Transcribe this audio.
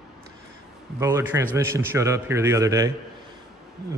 Bowler transmission showed up here the other day.